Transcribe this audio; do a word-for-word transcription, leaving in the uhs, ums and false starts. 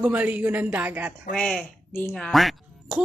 Maligo ng dagat. We, di nga.